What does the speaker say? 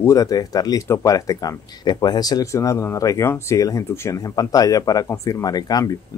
Asegúrate de estar listo para este cambio. Después de seleccionar una región, sigue las instrucciones en pantalla para confirmar el cambio.